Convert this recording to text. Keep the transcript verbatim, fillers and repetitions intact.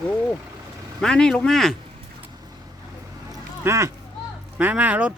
โอ้ มานี่ลงมา มา มามารถ